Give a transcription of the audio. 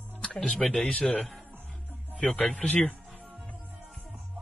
Oké. Dus bij deze veel kijkplezier.